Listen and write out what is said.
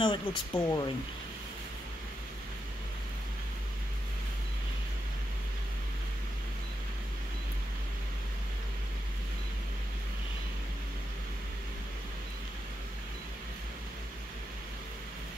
Though it looks boring.